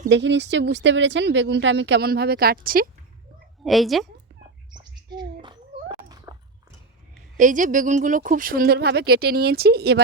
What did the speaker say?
দেখে নিশ্চয়ই বুঝতে পেরেছেন বেগুনটা আমি কেমনভাবে কাটছি। এই যে বেগুনগুলো খুব সুন্দরভাবে কেটে নিয়েছি। এবার।